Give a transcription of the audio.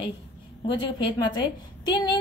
है। गोजीको फेदमा चाहिँ 3।